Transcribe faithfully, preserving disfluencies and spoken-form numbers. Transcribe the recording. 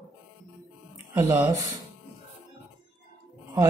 Alas, I.